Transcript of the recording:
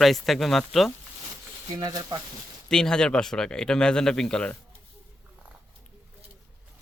Price থাকবে মাত্র 3500। 3500 টাকা। এটা magenta pink colour.